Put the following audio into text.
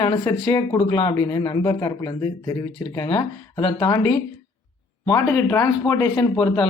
அனுசரிச்சே கொடுக்கலாம் அப்படின்னு நண்பர் தரப்புலேருந்து தெரிவிச்சிருக்காங்க. அதை தாண்டி மாட்டுக்கு டிரான்ஸ்போர்ட்டேஷன் பொறுத்த.